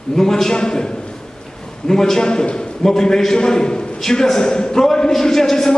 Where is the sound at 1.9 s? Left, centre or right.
Centre.